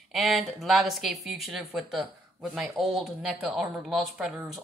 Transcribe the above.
And Labysscape Fugitive with my old NECA Armored Lost Predators.